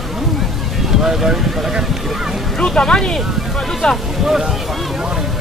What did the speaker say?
Va a venir para acá. ¡Luta, Mani! ¡Luta!